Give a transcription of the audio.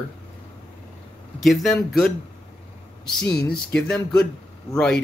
Give them good scenes, give them good writing.